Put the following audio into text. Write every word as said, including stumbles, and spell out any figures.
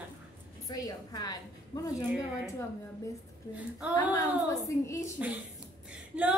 So you've had. Mbona hujaambia watu I'm your best friend? Oh. Ama I'm forcing issues. No.